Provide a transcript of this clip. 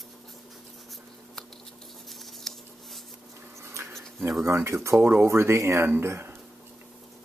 And then we're going to fold over the end.